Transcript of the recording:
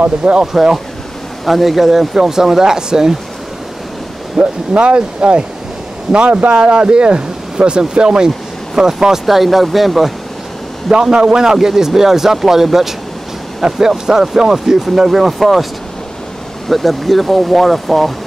The rail trail. I need to go there and film some of that soon. But not a bad idea for some filming for the first day in November. Don't know when I'll get these videos uploaded, but I started filming a few for November 1st. But the beautiful waterfall.